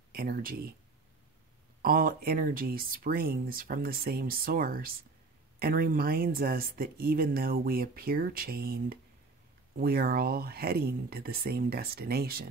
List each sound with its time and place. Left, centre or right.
0.1 s speech: right
1.8 s speech: right